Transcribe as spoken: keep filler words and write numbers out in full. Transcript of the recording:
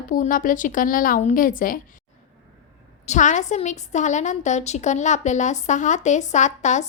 पूर्ण आपल्या चिकनला लावून घ्यायचं आहे. छान असं मिक्स झाल्यानंतर चिकनला आपल्याला सहा ते सात तास.